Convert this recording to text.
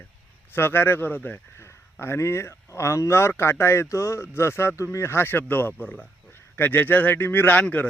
सहकार्य करत आहे आणि अंगावर काटा येतो जसा तुम्ही हा शब्द वापरला का ज्याच्यासाठी मी रान करत.